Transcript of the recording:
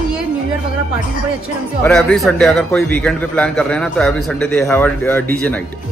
ये new year वगैरह party भी बड़े अच्छे ढंग से और एवरी संडे अगर कोई वीकेंड पे प्लान कर रहे हैं ना, तो every Sunday they have a DJ night.